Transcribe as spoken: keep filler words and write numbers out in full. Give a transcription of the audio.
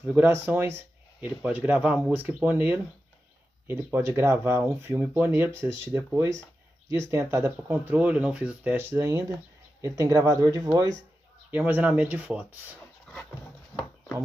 Configurações, ele pode gravar música e pôr nele. Ele pode gravar um filme e pôr nele, para você assistir depois. Diz que tem entrada para controle, não fiz os testes ainda. Ele tem gravador de voz e armazenamento de fotos.